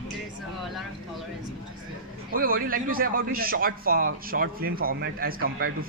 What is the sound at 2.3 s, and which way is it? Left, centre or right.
Speech, right.